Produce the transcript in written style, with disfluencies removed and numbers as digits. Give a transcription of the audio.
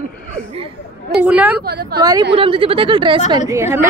पूनम, हमारी पूनम दीदी पता है कल ड्रेस पहन रही है। हमें।